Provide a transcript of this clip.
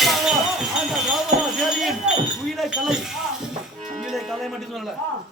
அந்த திரௌபதா தேவியின் உயிரை கலை, உயிரை கலை மட்டும் சொல்லல.